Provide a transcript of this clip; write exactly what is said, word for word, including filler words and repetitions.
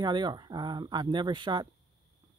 How they are. Um, I've never shot.